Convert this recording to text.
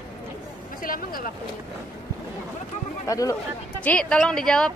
Masih lama nggak waktunya? Tar dulu. Ci, tolong dijawab.